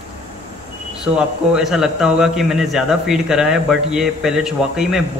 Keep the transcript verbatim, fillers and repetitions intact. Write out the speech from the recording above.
सो, आपको ऐसा लगता होगा कि मैंने ज़्यादा फीड करा है, बट ये पेलेट्स वाकई में।